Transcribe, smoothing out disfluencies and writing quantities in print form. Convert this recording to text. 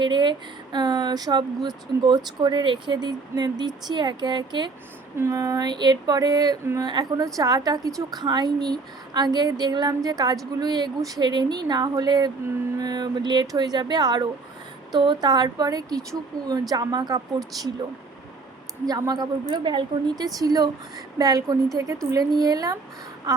সেরে সব গোছ করে রেখে দিচ্ছি একে একে। এরপরে এখনও চাটা কিছু খাইনি, আগে দেখলাম যে কাজগুলো এগু সেরে নিই, না হলে লেট হয়ে যাবে আরও। তো তারপরে কিছু জামা কাপড় ছিল, জামা কাপড়গুলো ব্যালকনিতে ছিল, ব্যালকনি থেকে তুলে নিয়ে এলাম।